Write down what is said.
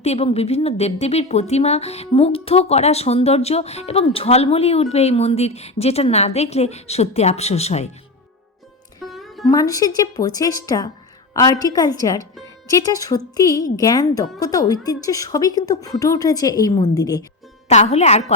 এবং বিভিন্ন দেবদেবীর প্রতিমা, মুগ্ধ করা সৌন্দর্য এবং ঝলমলিয়ে উঠবে এই মন্দির, যেটা না দেখলে সত্যি আফসোস হয়। মানুষের যে প্রচেষ্টা, আর্টিকালচার, যেটা সত্যি জ্ঞান, দক্ষতা, ঐতিহ্য সবই কিন্তু ফুটে উঠেছে এই মন্দিরে। তাহলে আর।